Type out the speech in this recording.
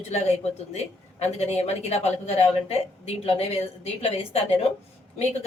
లాగా అయిపోతుంది. అందుకని మనకి ఇలా పలుకుగా రావాలంటే దీంట్లో వేస్తాను నేను మీకు.